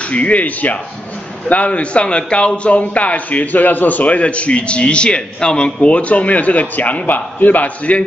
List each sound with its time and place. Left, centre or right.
0.1 s speech: left